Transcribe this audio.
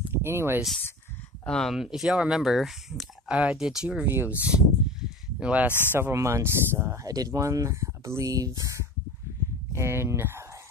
Anyways, if y'all remember, I did two reviews in the last several months. I did one, I believe, in